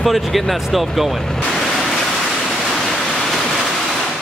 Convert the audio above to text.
Footage of getting that stove going.